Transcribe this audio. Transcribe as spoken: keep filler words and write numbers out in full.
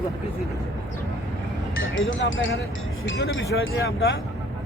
কিছুই নেই। এই জন্য আমরা এখানে শিক্ষণীয় বিষয় যে আমরা।